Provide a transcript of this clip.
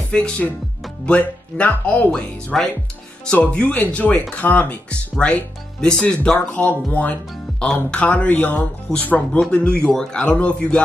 Fiction, but not always, right? So if you enjoy comics, right? This is Darkhawk 1, Connor Young, who's from Brooklyn, New York. I don't know if you guys